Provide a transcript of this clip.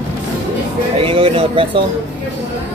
Are you gonna go get another pretzel?